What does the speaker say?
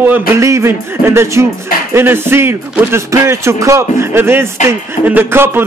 And believing, and that you intercede with the spiritual cup of instinct and the cup of